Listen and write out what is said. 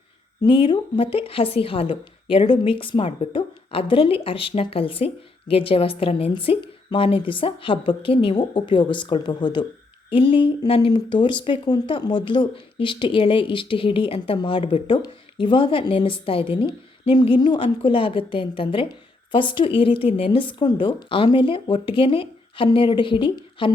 ನೀರು ಮತ್ತು ಹಸಿ ಹಾಲು ಎರಡು ಮಿಕ್ಸ್ ಮಾಡಿಬಿಟ್ಟು ಅದರಲ್ಲಿ ಅರಿಶಿನ ಕಲಸಿ ಗೆಜ್ಜೆ ವಸ್ತ್ರ ನೆನೆಸಿ ಮಾರನೇ ದಿವಸ ಹಬ್ಬಕ್ಕೆ ನೀವು ಉಪಯೋಗಿಸ್ಕೊಳ್ಬಹುದು. ಇಲ್ಲಿ ನಾನು ನಿಮಗೆ ತೋರಿಸ್ಬೇಕು ಅಂತ ಮೊದಲು ಇಷ್ಟು ಎಳೆ ಇಷ್ಟು ಹಿಡಿ ಅಂತ ಮಾಡಿಬಿಟ್ಟು ಇವಾಗ ನೆನೆಸ್ತಾ ಇದ್ದೀನಿ. ನಿಮಗಿನ್ನೂ ಅನುಕೂಲ ಆಗುತ್ತೆ ಅಂತಂದರೆ ಫಸ್ಟು ಈ ರೀತಿ ನೆನೆಸ್ಕೊಂಡು ಆಮೇಲೆ ಒಟ್ಟಿಗೆ 12 ಹಿಡಿ.